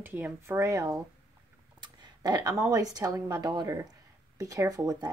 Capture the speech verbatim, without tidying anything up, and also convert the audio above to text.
And frail that I'm always telling my daughter, be careful with that.